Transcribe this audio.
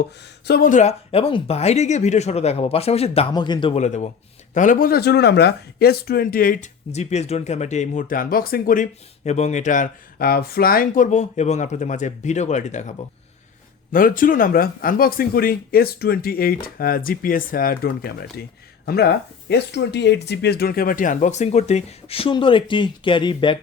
So বন্ধুরা, এবং বাইরে গিয়ে ভিডিও শটও দেখাবো, পাশাপাশি দামও কিন্তু বলে দেবো। তাহলে বন্ধুরা, চলুন আমরা S28 GPS drone ক্যামেরাটি এই মুহূর্তে আনবক্সিং করি এবং এটার ফ্লাইং করব এবং আপনাদের মাঝে ভিডিও কোয়ালিটি দেখাবো। তাহলে চলুন আমরা আনবক্সিং করি S28 GPS drone ক্যামেরাটি। আমরা S28 GPS drone ক্যামেরাটি আনবক্সিং করতে সুন্দর একটি ক্যারি ব্যাগ।